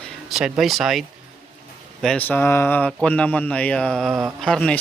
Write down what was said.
Side by side. Dahil sa kwan naman ay harness.